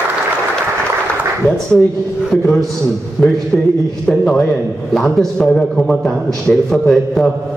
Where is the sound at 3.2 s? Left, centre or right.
Centre.